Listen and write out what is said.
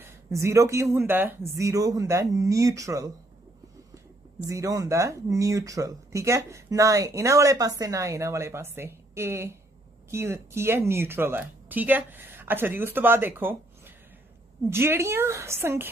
0 کی ہوندا ہے؟ 0 ہوندا نیوٹرل۔ 0 ہوندا نیوٹرل، ٹھیک ہے؟ نہ ایہناں والے پاسے، نہ ایہناں والے پاسے۔ ایہہ کی کی ہے؟ نیوٹرل ہے، ٹھیک ہے۔ اچھا جی، اس توں بعد دیکھو، جیہڑیاں سنکھیا